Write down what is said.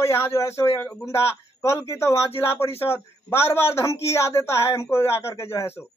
यहाँ जो है सो गुंडा, कल की तो वहाँ जिला परिषद बार बार धमकी आ देता है हमको आकर के जो है सो।